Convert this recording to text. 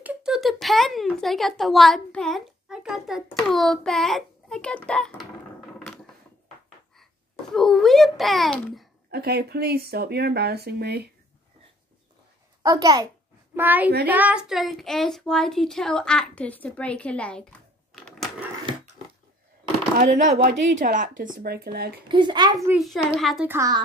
Look at all the pens. I got the one pen. I got the two pen. I got the three pen. Okay, please stop. You're embarrassing me. Okay, my Ready? First joke is, why do you tell actors to break a leg? I don't know. Why do you tell actors to break a leg? Because every show has a car.